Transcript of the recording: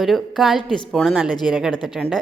ഒരു 1/4 ടീസ്പൂണ് നല്ല ജീരകം എടുത്തിട്ടുണ്ട്.